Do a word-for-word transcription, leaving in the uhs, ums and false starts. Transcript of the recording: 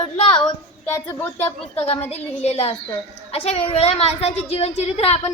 घडलो आहोत त्याचं बोध त्या पुस्तकामध्ये लिहिलेलं असतं. अशा वेगवेगळ्या माणसांचे जीवनचरित्र आपण.